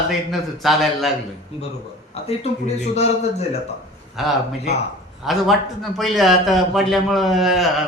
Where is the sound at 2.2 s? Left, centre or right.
Left.